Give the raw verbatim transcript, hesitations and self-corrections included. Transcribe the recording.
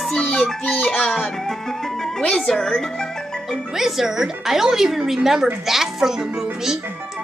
See the uh, wizard. A wizard? I don't even remember that from the movie.